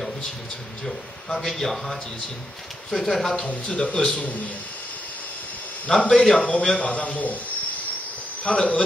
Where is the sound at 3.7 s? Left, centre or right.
Left.